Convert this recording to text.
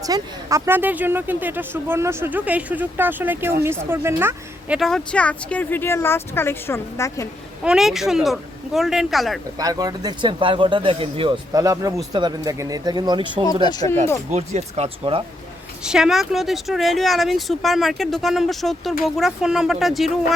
আপনাদের জন্য কিন্তু এটা সুবর্ণ সুযোগ, এই সুযোগটা আসলে কেউ মিস করবেন না। এটা হচ্ছে আজকের ভিডিওর লাস্ট কালেকশন। দেখেন অনেক সুন্দর গোল্ডেন কালার। পার করাটা দেখছেন, পার করাটা দেখেন ভিউয়ার্স, তাহলে আপনারা বুঝতে পারবেন। দেখেন এটা কিন্তু অনেক সুন্দর একটা কাজ, গর্জিয়াস কাজ করা। Shyama cloth store, railway Alamin super market, দোকান নম্বর 70, বগুড়া। ফোন নাম্বারটা 01।